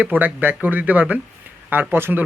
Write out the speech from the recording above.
Product back করে দিতে পারবেন। আর পছন্দ।